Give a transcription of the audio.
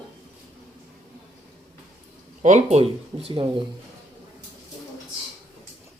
অল্পই, বেশি কেন যাবে?